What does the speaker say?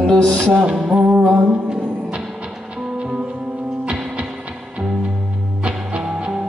A samurai.